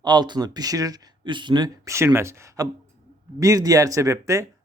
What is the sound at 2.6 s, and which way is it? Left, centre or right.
Speech, right.